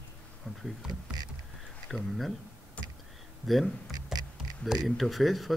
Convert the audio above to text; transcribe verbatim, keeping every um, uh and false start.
Configure terminal. Then the interface. First.